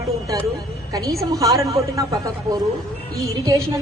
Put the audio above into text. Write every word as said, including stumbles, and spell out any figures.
ఉంటారు. కనీసం హారన్ కొట్టినా పక్కకు పోరు. ఈ ఇరిటేషన్.